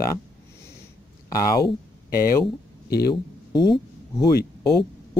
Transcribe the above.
Au, eu, eu, u, hui, ou.